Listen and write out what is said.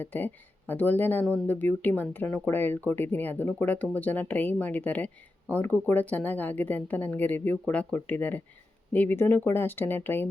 ಅದು ಅಲ್ಲದೆ ನಾನು ಒಂದು ಬ್ಯೂಟಿ ಮಂತ್ರನೂ ಕೂಡ ಹೇಳ್ಕೊಟ್ಟಿದ್ದೀನಿ. ಅದನ್ನು ಕೂಡ ತುಂಬ ಜನ ಟ್ರೈ ಮಾಡಿದ್ದಾರೆ, ಅವ್ರಿಗೂ ಕೂಡ ಚೆನ್ನಾಗಾಗಿದೆ ಅಂತ ನನಗೆ ರಿವ್ಯೂ ಕೂಡ ಕೊಟ್ಟಿದ್ದಾರೆ. ನೀವು ಇದನ್ನು ಕೂಡ ಅಷ್ಟೇ ಟ್ರೈ.